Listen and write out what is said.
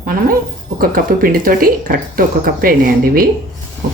మనము ఒక cup పిండితోటి correct ఒక కప్పు అయినాయండి ఇవి.